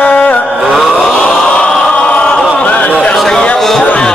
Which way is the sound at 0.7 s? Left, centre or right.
Centre.